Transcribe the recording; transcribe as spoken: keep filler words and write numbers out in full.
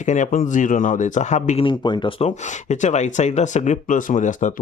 ठिकाणी आपण झिरो नाव द्यायचं. हा बिगिनिंग पॉईंट असतो. याच्या राईट साईडला सगळे प्लसमध्ये असतात.